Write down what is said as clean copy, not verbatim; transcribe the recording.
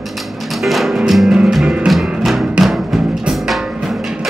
(no speech)